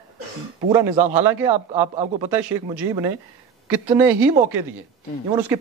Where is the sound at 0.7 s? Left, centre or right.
Centre.